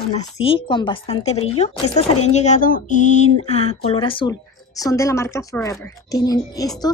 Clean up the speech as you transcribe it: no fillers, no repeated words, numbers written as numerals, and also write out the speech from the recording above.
Así, con bastante brillo. Estas habían llegado en color azul. Son de la marca Forever. Tienen estos.